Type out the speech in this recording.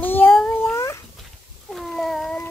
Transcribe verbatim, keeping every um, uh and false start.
Ya.